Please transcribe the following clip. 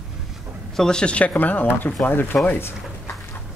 So let's just check them out and watch them fly their toys.